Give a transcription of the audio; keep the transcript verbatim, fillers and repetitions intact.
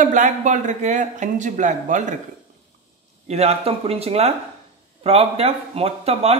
Black பால் இருக்கு? அஞ்சு black பால் இருக்கு. இது அர்த்தம் புரிஞ்சுங்களா? ப்ராபபிலிட்டி ஆஃப் மொத்த பால்.